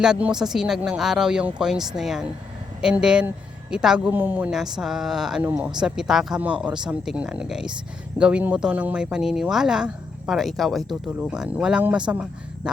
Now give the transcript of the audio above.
Bilad mo sa sinag ng araw yung coins na yan. And then, itago mo muna sa ano mo, sa pitaka mo or something na ano, guys. Gawin mo to ng may paniniwala para ikaw ay tutulungan. Walang masama na.